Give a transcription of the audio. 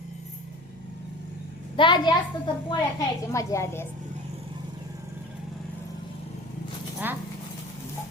दाजी असतं तर पोळ्या खायची मजा आली असती. हा.